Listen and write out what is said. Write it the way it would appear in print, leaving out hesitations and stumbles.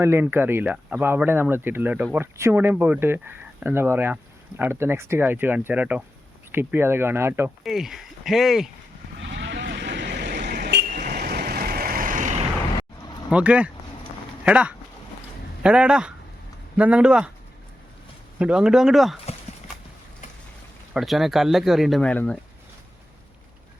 ഇല്ല, എനിക്കറിയില്ല. അപ്പോൾ അവിടെ നമ്മൾ എത്തിയിട്ടില്ല കേട്ടോ. കുറച്ചും കൂടിയും പോയിട്ട് എന്താ പറയുക, അടുത്ത നെക്സ്റ്റ് കാഴ്ച കാണിച്ചു തരാം കേട്ടോ. സ്കിപ്പ് ചെയ്യാതെ കാണാം കേട്ടോ. ഹേയ് ഹേയ് നോക്ക്, എടാ എടാ എടാ, എന്നാ അങ്ങോട്ട് വാ, അങ്ങോട്ട് വാ, അങ്ങോട്ട് വാ, അങ്ങോട്ട് വാ. പഠിച്ചോനെ, കല്ലൊക്കെ എറിയുണ്ട് മേലെന്ന്.